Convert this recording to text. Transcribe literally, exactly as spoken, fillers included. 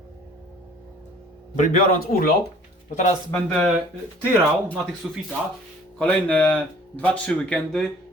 Biorąc urlop, to teraz będę tyrał na tych sufitach kolejne dwa trzy weekendy.